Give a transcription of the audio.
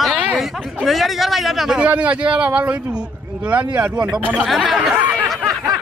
Meyiari orpayian tena. Kaning ajo keeta apa loituku nkilani atua ntomonok.